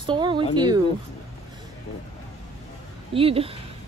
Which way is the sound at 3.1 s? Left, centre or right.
Centre.